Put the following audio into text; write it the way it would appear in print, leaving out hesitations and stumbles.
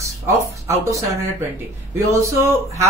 out of 720. We also have